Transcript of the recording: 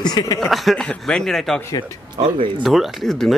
When did I talk shit? Always. Don't at least deny.